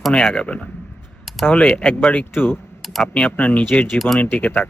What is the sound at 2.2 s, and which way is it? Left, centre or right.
Speech, left.